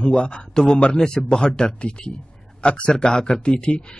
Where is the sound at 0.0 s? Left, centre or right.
Left.